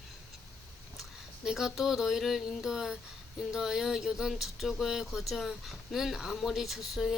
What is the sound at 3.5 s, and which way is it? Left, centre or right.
Speech, centre.